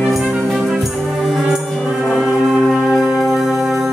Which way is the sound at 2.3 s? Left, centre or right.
Centre.